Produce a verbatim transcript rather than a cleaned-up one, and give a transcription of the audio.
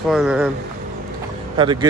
Fun, man. Had a good.